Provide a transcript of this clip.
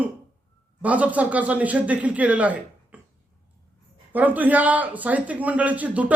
भाजप सरकारचा निषेध देखील केलेला आहे. परंतु ह्या साहित्यिक मंडळीची.